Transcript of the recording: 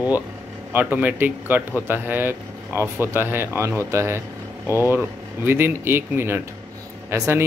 वो automatic cut होता है, ऑफ होता है, ऑन होता है और विदिन 1 मिनट। ऐसा नहीं।